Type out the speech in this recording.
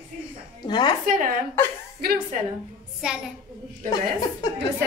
ها؟ سلام، قولوا سلام. سلام. لاباس؟ قولوا.